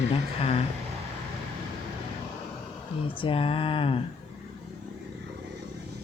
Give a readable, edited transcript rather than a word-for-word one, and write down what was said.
นะคะ นี่จ้า